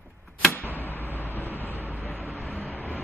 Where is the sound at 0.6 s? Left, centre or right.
Left.